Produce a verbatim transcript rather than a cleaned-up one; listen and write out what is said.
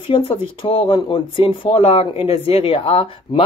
vierundzwanzig Toren und zehn Vorlagen in der Serie A.